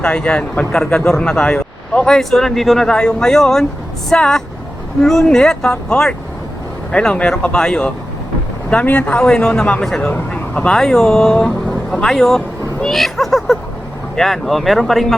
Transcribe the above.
Tayo dyan, pagkargador na tayo. Okay, so nandito na tayo ngayon sa Luneta Park. Ayun lang, merong kabayo. Dami ng tao eh, no, namamasyal. Oh. Ayun, kabayo, kabayo. Yan, oh, meron pa rin.